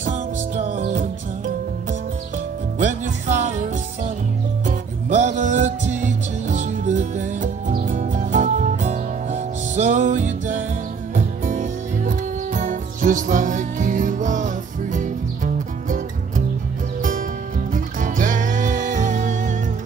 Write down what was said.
Some starving times. And when your father's funny, your mother teaches you to dance. So you dance just like you are free. You dance.